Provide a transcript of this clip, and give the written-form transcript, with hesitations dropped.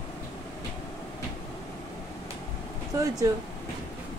7.